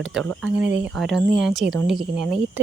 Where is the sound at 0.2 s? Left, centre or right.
Centre.